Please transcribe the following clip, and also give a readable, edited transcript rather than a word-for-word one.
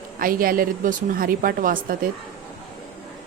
आई गॅलरीत बसून हरिपाठ वाचतात आहेत.